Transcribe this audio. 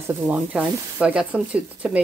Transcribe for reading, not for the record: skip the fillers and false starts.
For a long time. So I got some tomatoes.